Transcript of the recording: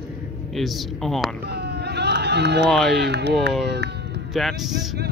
Is on. My word, that's